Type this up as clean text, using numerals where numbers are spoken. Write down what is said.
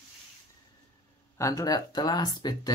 And the last bit